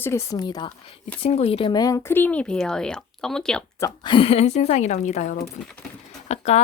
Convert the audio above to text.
해주겠습니다. 이 친구 이름은 크리미 베어예요. 너무 귀엽죠? 신상이랍니다, 여러분. 아까